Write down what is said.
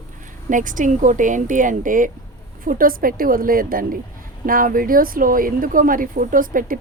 Next ఇంకోటి ఏంటి అంటే ఫొటోస్ పెట్టి వదిలేయద్దండి. నా వీడియోస్లో ఎందుకో మరి ఫొటోస్ పెట్టి.